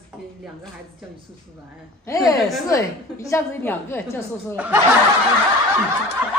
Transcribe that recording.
给两个孩子叫你叔叔了，哎。哎，是，一下子两个叫叔叔了。